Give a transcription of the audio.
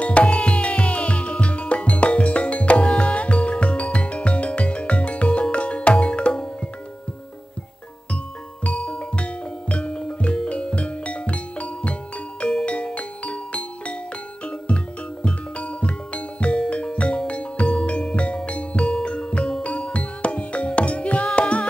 (no speech)